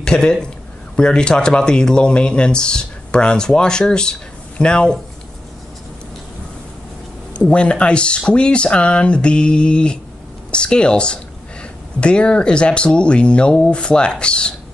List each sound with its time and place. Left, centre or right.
0.0 s speech: centre
7.3 s speech: centre